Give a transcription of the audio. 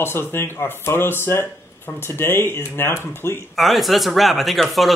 Also think our photo set from today is now complete. All right, so that's a wrap. I think our photo